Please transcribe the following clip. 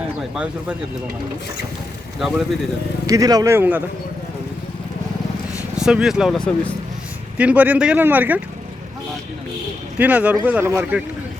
22 रुपयात घेतले बा मला गाबळ बी त्याच्यात. किती लावलं आहे मग आता? 26 लावला, 26. 3पर्यंत गेलं ना मार्केट? 3000 रुपये झालं मार्केट.